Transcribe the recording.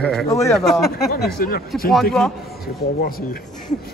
Ah oui, là-bas. Non, mais c'est bien. C'est une Tu prends un doigt. technique. C'est pour voir si.